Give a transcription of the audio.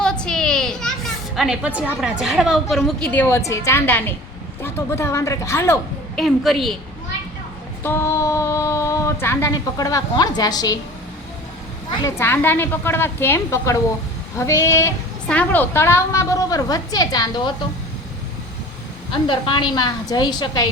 છે અને પછી આપણા ઝાડવા ઉપર મૂકી દેવો છે ચાંદાને. ત્યાં તો બધા વાંદરા કે હાલો એમ કરીએ. તો ચાંદાને પકડવા કોણ જાશે? એટલે ચાંદાને પકડવા કેમ પકડવો? હવે સાંભળો, તળાવમાં બરોબર વચ્ચે ચાંદો હતો, અંદર પાણીમાં જઈ શકાય.